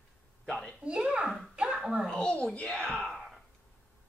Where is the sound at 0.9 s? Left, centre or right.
Centre.